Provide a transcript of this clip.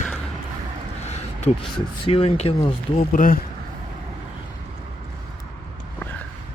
Тут все ціленьке у нас, добре.